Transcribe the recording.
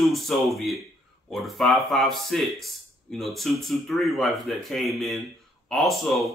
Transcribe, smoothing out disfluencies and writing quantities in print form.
Soviet or the 5.56, you know, 223 rifles that came in also.